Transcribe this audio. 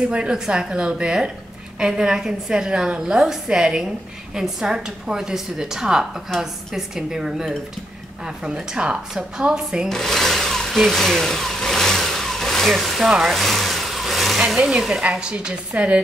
See what it looks like a little bit, and then I can set it on a low setting and start to pour this through the top, because this can be removed from the top. So pulsing gives you your start, and then you could actually just set it.